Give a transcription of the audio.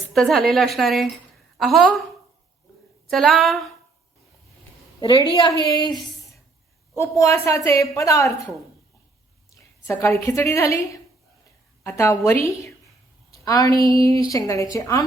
मस्त झालेलं असणार आहे. अहो चला, रेडी आहे उपवासाचे पदार्थ. सकाळी खिचडी झाली, आता वरी आणि शेंगदाण्याची.